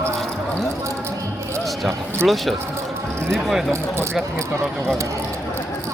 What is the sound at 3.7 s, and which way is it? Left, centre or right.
Speech, right.